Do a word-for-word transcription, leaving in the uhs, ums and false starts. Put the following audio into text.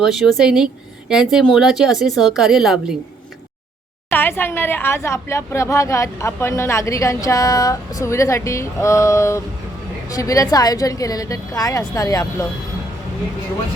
व शिवसैनिक यांचे मोलाचे असे सहकार्य लाभले. काय सांगणार आहे, आज आपल्या प्रभागात आपण नागरिकांच्या सुविधेसाठी अ, शिबिराचं आयोजन केलेलं आहे, तर काय असणार आहे आपलं?